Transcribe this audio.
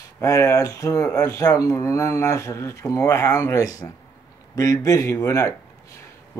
Ata'muruuna naasa, dadka ma waxaa amraysa, bilbiri, wanaag.